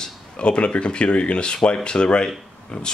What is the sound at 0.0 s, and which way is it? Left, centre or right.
Speech, left.